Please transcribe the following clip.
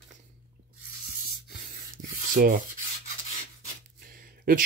It's